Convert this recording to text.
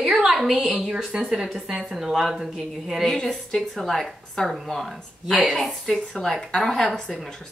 If you're like me and you're sensitive to scents and a lot of them give you headaches, you just stick to like certain ones. Yes. I can't stick to like, I don't have a signature.